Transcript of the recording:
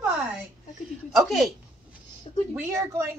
I? How could you do Okay, we are going.